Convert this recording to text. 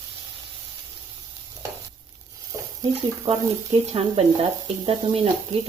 हे स्वीटकॉर्न इतके छान बनतात, एकदा तुम्ही नक्की.